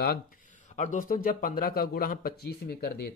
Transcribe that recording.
और दोस्तों जब 15 का गुणा हम 25 में कर देते।